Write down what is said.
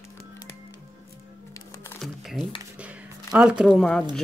Ok, altro omaggio.